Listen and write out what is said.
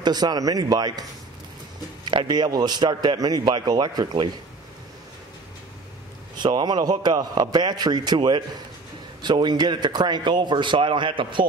This on a Minibike, I'd be able to start that mini bike electrically. So I'm going to hook a battery to it so we can get it to crank over so I don't have to pull.